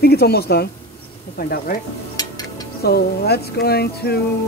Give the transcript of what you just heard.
I think it's almost done. We'll find out, right? So that's going to